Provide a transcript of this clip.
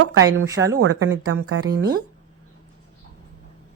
ఒక 5 నిమిషాలు ఉడకనిద్దాం కర్రీని.